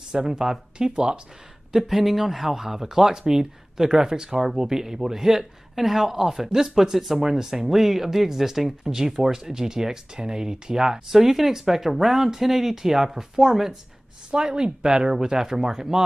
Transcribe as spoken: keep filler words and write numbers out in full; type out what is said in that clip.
seven five T flops, depending on how high of a clock speed the graphics card will be able to hit and how often. This puts it somewhere in the same league of the existing GeForce G T X ten eighty Ti. So you can expect around ten eighty Ti performance, slightly better with aftermarket mods.